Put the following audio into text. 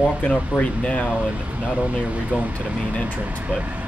Walking up right now, and not only are we going to the main entrance, but